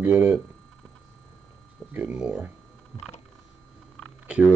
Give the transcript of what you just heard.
Get it. Get more. Kira.